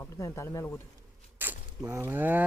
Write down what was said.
அப்படி தான் என் தலைமையில ஊற்று. மாமா.